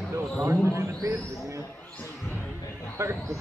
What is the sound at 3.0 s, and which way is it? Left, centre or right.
Speech, right.